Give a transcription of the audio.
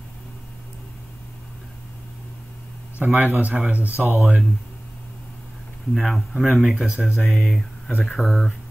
So I might as well have it as a solid. Now I'm going to make this as a curve.